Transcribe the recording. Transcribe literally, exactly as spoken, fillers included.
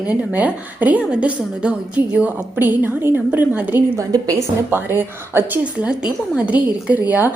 நம்ம ரியா வந்து சொன்னதும், ஐயோ அப்படி நானே நம்புற மாதிரி நீ வந்து பேசின பாரு, அச்சஸ்லாம் தீபம் மாதிரி இருக்கு ரியா.